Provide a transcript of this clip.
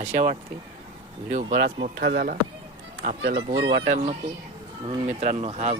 आशा वाटते. व्हिडिओ बराच मोठा झाला, आपल्याला बोर वाटायला नको म्हणून मित्रांनो हा.